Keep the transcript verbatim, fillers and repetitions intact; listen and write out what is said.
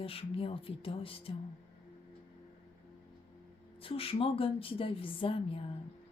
Mnie obfitością. Cóż mogę Ci dać w zamian?